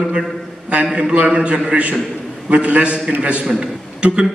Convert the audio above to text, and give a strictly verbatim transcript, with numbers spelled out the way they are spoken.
And employment generation with less investment. To